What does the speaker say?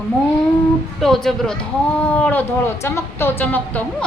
મોટો જબરો ધોળો ધોળો ચમકતો ચમકતો હું.